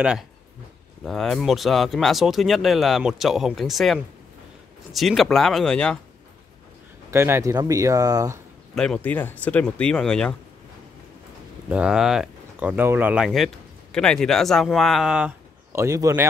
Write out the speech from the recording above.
Này. Đấy, một cái mã số thứ nhất đây là một chậu hồng cánh sen, 9 cặp lá mọi người nhá. Cây này thì nó bị đây một tí này, sứt đây một tí mọi người nhá. Đấy, còn đâu là lành hết. Cái này thì đã ra hoa ở những vườn em.